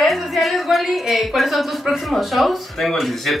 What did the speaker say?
Redes sociales, Wally, ¿cuáles son tus próximos shows? Tengo el 17